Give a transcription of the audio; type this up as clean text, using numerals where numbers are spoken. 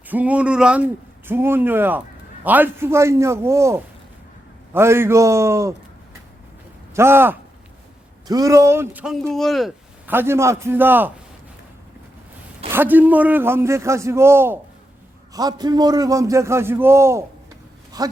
중혼을 한 중혼녀야. 알 수가 있냐고. 아이고. 자, 더러운 천국을 가지 맙시다. 하진모를 검색하시고 하피모를 검색하시고.